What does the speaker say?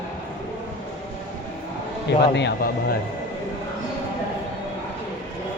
એ વાત નહીં, આપા બહાર.